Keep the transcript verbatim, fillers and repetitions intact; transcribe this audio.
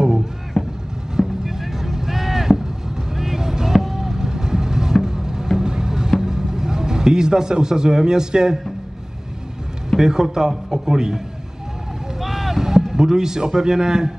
Jízda se usazuje ve městě, pěchota v okolí. Budují si opevněné.